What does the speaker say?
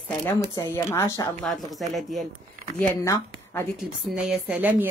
سلام. وحتى هي ما شاء الله هاد الغزالة ديالنا غادي تلبس لنا يا سلام.